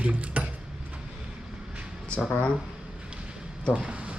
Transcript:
Saka ito.